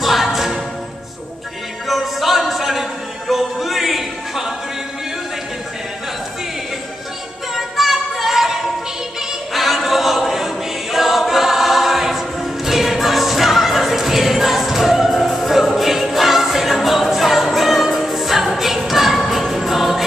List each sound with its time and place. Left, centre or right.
0.0 s music: centre
1.9 s music: centre
7.5 s music: centre
9.5 s choir: centre